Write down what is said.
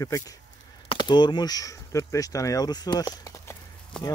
Köpek doğurmuş. 4-5 tane yavrusu var.